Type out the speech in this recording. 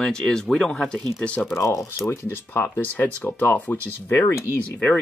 Lynch is we don't have to heat this up at all. So we can just pop this head sculpt off, which is very easy, very